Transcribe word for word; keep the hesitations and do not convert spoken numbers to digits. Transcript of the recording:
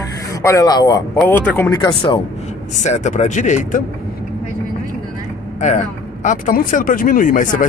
Olha lá, ó. Ó outra comunicação. Seta pra direita. Vai diminuindo, né? É. Não. Ah, tá muito cedo pra diminuir, mas você vai